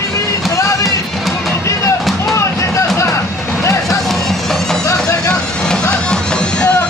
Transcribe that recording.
Живи и здрави, до година повече деца! Не само за сега, само.